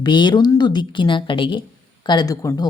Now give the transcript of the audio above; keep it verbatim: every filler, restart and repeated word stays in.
ಬೇರೊಂದು ದಿಕ್ಕಿನ ಕಡೆಗೆ ಕರೆದುಕೊಂಡು.